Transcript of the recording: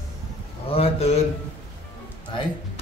เออตื่น ไหน